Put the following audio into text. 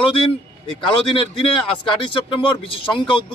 কালো দিন, এই কালো দিনের দিনে আজকে 8ই সেপ্টেম্বর বিশেষ সংখ্যা।